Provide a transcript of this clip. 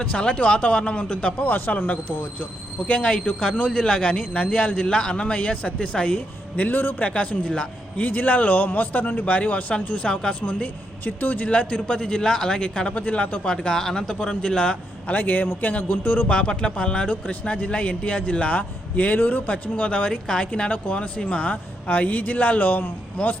చల్లటి వాతావరణం ఉంటుంది తప్ప వర్షాలు ఉండకపోవచ్చు. ముఖ్యంగా ఇటు కర్నూలు జిల్లా కానీ, నంద్యాల జిల్లా, అన్నమయ్య, సత్యసాయి, నెల్లూరు, ప్రకాశం జిల్లా ఈ జిల్లాల్లో మోస్తరు నుండి భారీ వర్షాలు చూసే అవకాశం ఉంది. చిత్తూరు జిల్లా, తిరుపతి జిల్లా, అలాగే కడప జిల్లాతో పాటుగా అనంతపురం జిల్లా, అలాగే ముఖ్యంగా గుంటూరు, బాపట్ల, పల్నాడు, కృష్ణా జిల్లా, ఎన్టీఆర్ జిల్లా, ఏలూరు, పశ్చిమ గోదావరి, కాకినాడ, కోనసీమ ఈ జిల్లాల్లో మోస్తరు.